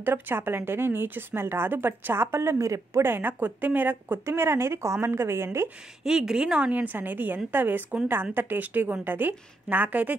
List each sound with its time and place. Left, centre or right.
0.0 s speech: right
6.0 s a woman's voice: centre; by 10.1 s right